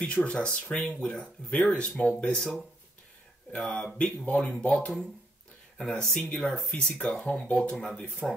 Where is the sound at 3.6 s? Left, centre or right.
Centre.